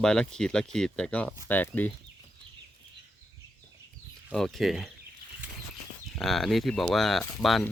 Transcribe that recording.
ใบละขีดละขีดแต่ก็แปลกดี โอเค นี่ที่บอกว่าบ้าน